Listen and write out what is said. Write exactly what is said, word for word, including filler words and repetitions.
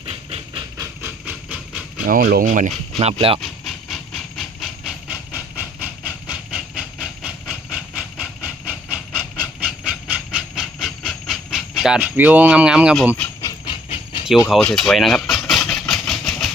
เอาหลงมาเนี่ยนับแล้ว กัดวิวงามๆครับผม ทิวเขาสวยๆนะครับ